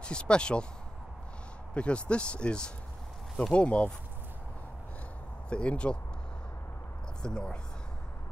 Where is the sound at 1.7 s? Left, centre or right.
Left.